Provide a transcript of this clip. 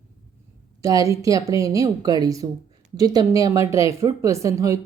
તો આ રીતે આપણે એને ઉકાળીશું. જો તમને આમાં ડ્રાયફ્રૂટ પસંદ હોય.